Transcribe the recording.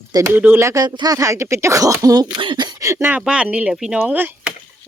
แต่ดูๆแล้วก็ท่าทางจะเป็นเจ้าของ หน้าบ้านนี่แหละพี่น้องเอ้ย